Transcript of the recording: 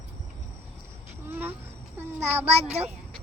엄마, 나봐줘.